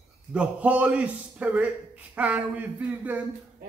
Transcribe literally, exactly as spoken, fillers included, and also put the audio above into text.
The Holy Spirit can reveal them.